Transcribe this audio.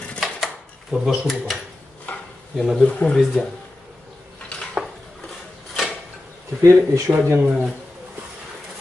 По два шурупа. И наверху везде. Теперь еще один.